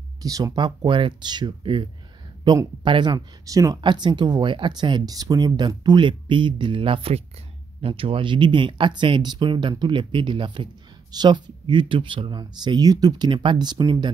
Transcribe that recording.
Qui sont pas correctes sur eux. Donc, par exemple, sinon, AdSense que vous voyez, AdSense est disponible dans tous les pays de l'Afrique. Donc, tu vois, je dis bien, AdSense est disponible dans tous les pays de l'Afrique, sauf YouTube seulement. C'est YouTube qui n'est pas disponible dans